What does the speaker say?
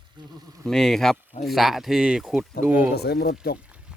นี่ครับสระที่ขุดดู เกษมรถจก